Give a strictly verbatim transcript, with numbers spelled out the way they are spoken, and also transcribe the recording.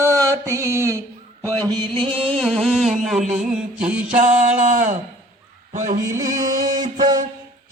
ती पहिली मुलींची शाळा, पहिलीच.